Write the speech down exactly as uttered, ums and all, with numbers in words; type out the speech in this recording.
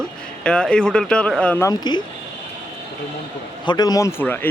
এই হোটেলটার নাম কি? হোটেল মনপুরা। হোটেল মনপুরা।